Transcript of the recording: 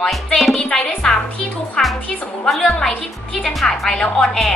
เจนดีใจด้วยซ้ำที่ทุกครั้งที่สมมุติว่าเรื่องอะไรที่เจนถ่ายไปแล้ว on air.